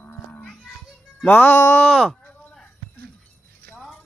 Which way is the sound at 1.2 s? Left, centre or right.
Left.